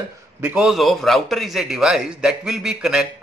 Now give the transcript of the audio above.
Because of router is a device that will be connect.